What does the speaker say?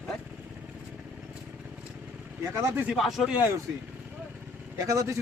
হ্যাঁ? 1000 দিছি, 500 টাকা করছি। 1000 দিছি।